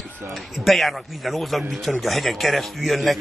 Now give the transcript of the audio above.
Itt bejárnak minden oldalon, mit ugye a hegyen keresztül jönnek.